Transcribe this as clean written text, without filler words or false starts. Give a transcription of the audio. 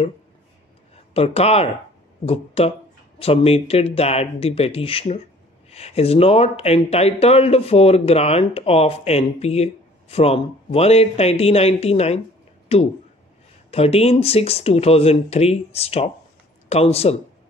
Parkar Gupta submitted that the petitioner is not entitled for grant of NPA from 1/8/1999 to 13/6/2003. Stop. Counsel.